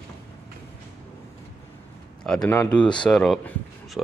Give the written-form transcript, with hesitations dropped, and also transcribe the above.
I did not do the setup, so